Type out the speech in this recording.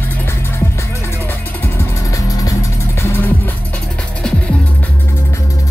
(no speech)